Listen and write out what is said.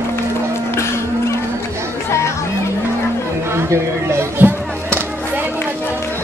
Enjoy your life.